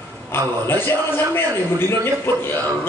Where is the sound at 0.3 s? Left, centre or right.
Left.